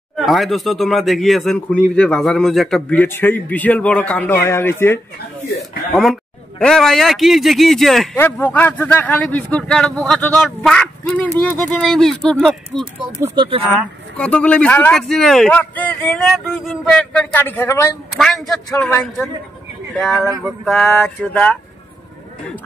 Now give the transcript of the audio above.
High দোস্ত, তোমরা দেখিয়েছেন খুনি যে বাজারের মধ্যে একটা বিরাট সেই বিশাল বড় কাণ্ড হয়ে গেছে। অমন এ ভাই, এ কি হয়েছে, কি হয়েছে? এ বোকা চোদা খালি বিস্কুট কাট, বোকা চোদা বাপ কিনে দিয়ে গেছে এই বিস্কুট পুষ করতে। কতগুলো বিস্কুট কাটছি রে? প্রতিদিনে 2 দিন পেট করে কাটি খেতে ভাই, বাঞ্চত ছড় বাঞ্চত বোকা চোদা।